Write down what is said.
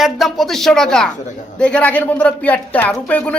একদম 2500 টাকা। 2500 টাকা, হ্যাঁ। দেখে রাখেন বন্ধুরা পিয়ারটা রূপে গুণে।